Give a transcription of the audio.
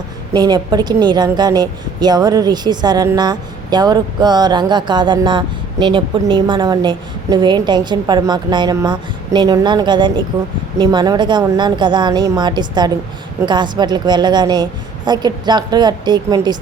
నేను ఎప్పటికీ నీ రంగానే. ఎవరు రిషి సార్ అన్నా ఎవరు రంగా కాదన్నా నేను ఎప్పుడు నీ మనవన్నే. నువ్వేం టెన్షన్ పడమాకు నాయనమ్మ, నేనున్నాను కదా నీకు, నీ మనవడిగా ఉన్నాను కదా అని మాటిస్తాడు. ఇంకా హాస్పిటల్కి వెళ్ళగానే డాక్టర్ గారు ట్రీట్మెంట్ ఇస్తారు.